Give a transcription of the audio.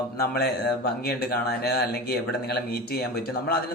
നമ്മളെ ഭംഗിയുണ്ട് കാണാൻ, അല്ലെങ്കിൽ എവിടെ നിങ്ങളെ മീറ്റ് ചെയ്യാൻ പറ്റും, നമ്മൾ അതിന്.